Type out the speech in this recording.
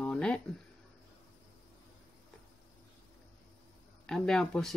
Abbiamo